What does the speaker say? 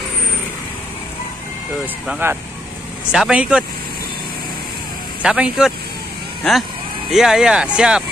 Terus berangkat. Siapa yang ikut? Siapa yang ikut? Hah? Iya, siap.